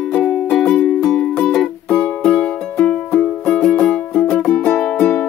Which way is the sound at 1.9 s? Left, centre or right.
Centre.